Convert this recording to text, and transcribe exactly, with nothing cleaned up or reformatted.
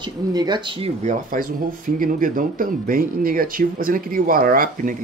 Em negativo. E ela faz um roll finger no dedão também em negativo, fazendo aquele wrap, né?